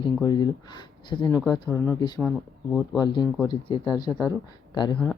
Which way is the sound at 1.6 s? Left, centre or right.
Centre.